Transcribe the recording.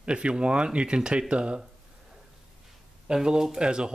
If you want, you can take the envelope as a